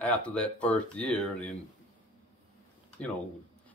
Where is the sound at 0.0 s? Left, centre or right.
Centre.